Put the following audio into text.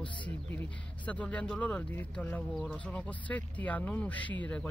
Possibili, sta togliendo loro il diritto al lavoro, sono costretti a non uscire.